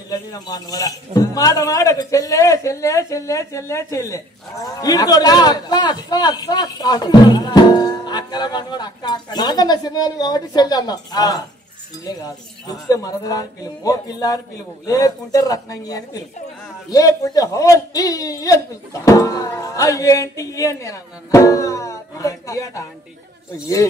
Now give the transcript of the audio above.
మాట మాటకు చెల్లె చెల్లె చెల్లె చెల్లె చెల్లె. అక్కల మనవాడు అక్క అక్క. నాకన్నా చిన్నదాన్ని కాబట్టి చెల్లి అన్న. చెల్లె కాదు, పిలిస్తే మరదలా అని పిలువు, ఓ పిల్ల అని పిలువు, లేకుంటే రత్నంగి అని పిలువు, లేకుంటే హాంటీ అని పిలుస్తా. ఏంటి అని నేను అన్నా. ఆంటీ అట ఆంటీ.